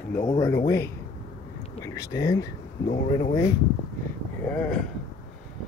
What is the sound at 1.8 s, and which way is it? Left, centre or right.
Speech, centre.